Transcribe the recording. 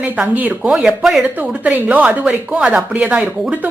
தங்கி இருக்கும். எப்ப எடுத்து உடுத்துறீங்களோ அது வரைக்கும் அது அப்படியே தான் இருக்கும். உடுத்தும்.